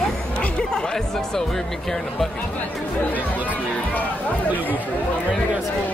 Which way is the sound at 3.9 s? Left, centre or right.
Left.